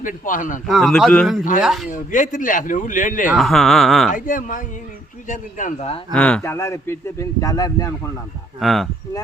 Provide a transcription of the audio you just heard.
పెట్టిపోతానంట. ఎందుకు? రేతులే అసలు ఎవరు లేడులే. ఆహా, ఆ, ఆ. అయితే మా చూసారు అంట, తెల్లారి పెడితే పెళ్ళి తెల్లారిలే అనుకున్నాంట. ఆ. ఇంకా.